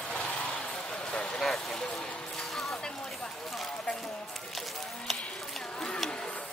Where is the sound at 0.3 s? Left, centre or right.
Left.